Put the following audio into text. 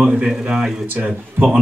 Motivated are you to put on?